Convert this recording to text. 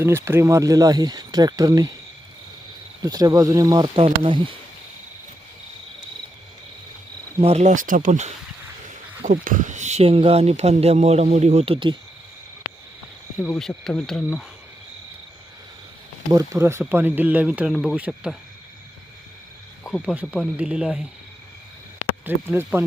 Spray मारलेला आहे ट्रॅक्टरने, दुसऱ्या बाजूने मारता आला नाही. मारला असता पण खूप शेंगा आणि फांद्या मोडामोडी होत होती. हे बघू शकता मित्रांनो, भरपूर असं पाणी दिलेलं आहे मित्रांनो, बघू शकता, खूप असं पाणी दिलेलं आहे. ड्रिपनेच पाणी.